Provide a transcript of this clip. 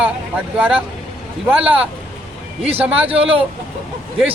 Party ద్వారా ఇవాళ ఈ సమాజంలో దేశ.